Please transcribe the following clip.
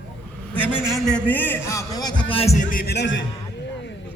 แต่ไม่นานแบบนี้อ้าวแปลว่าทำลายสถิติไปแล้วสิ